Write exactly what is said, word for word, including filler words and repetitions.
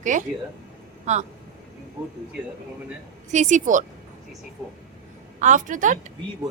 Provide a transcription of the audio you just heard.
Okay. Here, ಹಾಂ. You go to here, Promenade. C C four. C C four. After that? We.